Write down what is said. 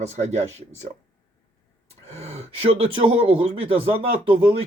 Расходящимся. Щодо цього руху, розумієте, занадто великий.